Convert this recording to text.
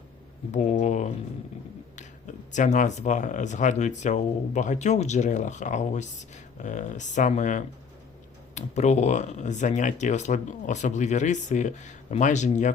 Бо ця назва згадується у багатьох джерелах, а ось саме про заняття і особливі риси майже ніяк.